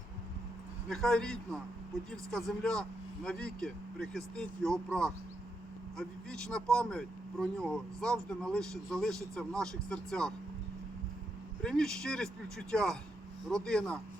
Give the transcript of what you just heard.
Нехай рідна подільська земля навіки прихистить його прах, а вічна пам'ять про нього завжди залишиться в наших серцях. Прийміть щирі співчуття, родина.